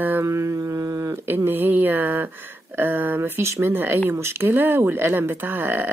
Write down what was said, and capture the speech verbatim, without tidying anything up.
ان هي مفيش منها اي مشكلة، والقلم بتاعها.